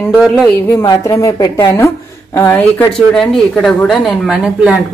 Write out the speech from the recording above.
ఇండోర్లో ఇవి మాత్రమే పెట్టాను. ఇక్కడ చూడండి, ఇక్కడ కూడా నేను మనీ ప్లాంట్.